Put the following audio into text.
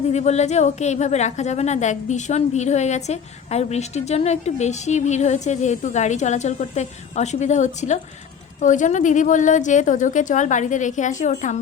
দিদি বললো যে ওকে এইভাবে রাখা যাবে না, দেখ ভীষণ ভিড় হয়ে গেছে, আর বৃষ্টির জন্য একটু বেশি ভিড় হয়েছে, যেহেতু গাড়ি চলাচল করতে অসুবিধা হচ্ছিল। ওই জন্য দিদি বললো যে তোজোকে চল বাড়িতে রেখে আসি, ওর ঠাম্মি।